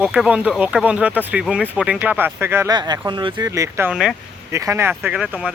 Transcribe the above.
ওকে বন্ধুরা, তো Sreebhumi sporting club আসতে গেলে এখন রয়েছে লেক টাউনে। এখানে আসতে গেলে তোমাদের